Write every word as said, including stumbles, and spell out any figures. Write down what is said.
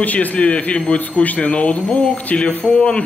Если фильм будет скучный, ноутбук, телефон.